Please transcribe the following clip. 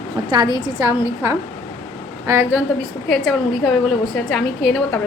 চা দিয়েছি, চা মুড়ি খা। আর একজন তো বিস্কুট খেয়েছে, আবার মুড়ি খাবে বলে বসে আছে। আমি খেয়ে নেবো, তারপরে।